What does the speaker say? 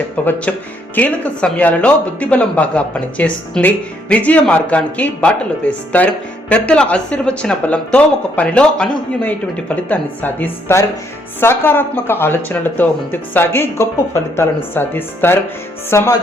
చెప్పవచ్చు. కీలక సమయాలలో బుద్ధిబలం బాగా పనిచేస్తుంది. విజయ మార్గానికి బాటలు వేస్తారు. పెద్దల ఆశీర్వచన బలంతో ఒక పనిలో అనూహ్యమైనటువంటి ఫలితాన్ని సాధిస్తారు. సకారాత్మక ఆలోచనలతో ముందుకు సాగి గొప్ప ఫలితాలను సాధిస్తారు. సమాజ